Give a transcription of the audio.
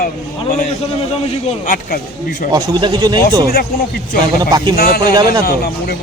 মানে আটকাবে বিষয়। অসুবিধা কিছু নেই তো? অসুবিধা কোনো কিচ্ছু হবে না। মানে কোনো পাখি মরে পড়ে যাবে না তো? মরে।